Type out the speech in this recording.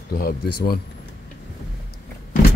To have this one.